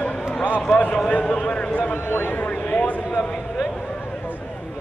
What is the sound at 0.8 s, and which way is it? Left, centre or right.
Speech, left.